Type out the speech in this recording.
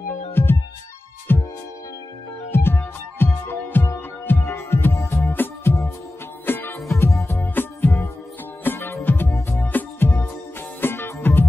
(no speech)